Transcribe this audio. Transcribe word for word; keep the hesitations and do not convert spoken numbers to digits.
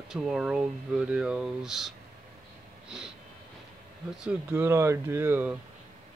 To our old videos. That's a good idea.